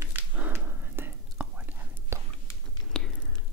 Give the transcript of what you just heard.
Ne, ovo ne to.